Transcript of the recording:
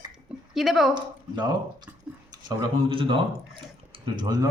কি দেবো? দাও, সব রকম কিছু দাও, একটু ঝোল দাও।